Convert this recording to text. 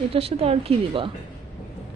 এটার সাথে আর কি দিবা?